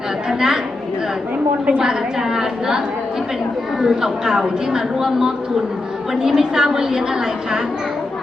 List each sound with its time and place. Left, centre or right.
0.3 s a woman's voice: centre
1.8 s a woman's voice: centre